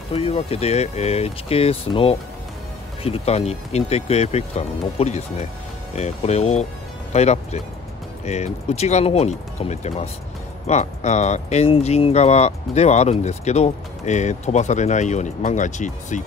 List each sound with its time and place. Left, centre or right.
0.1 s speech: left